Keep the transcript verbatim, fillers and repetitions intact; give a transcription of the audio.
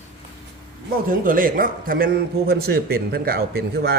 เว้าถึงตัวเลขเนาะถ้าแม่นผู้เพิ่นซื้อเป็นเพิ่นก็เอาเป็นคือว่า